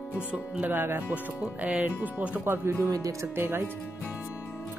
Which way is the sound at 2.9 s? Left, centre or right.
Right.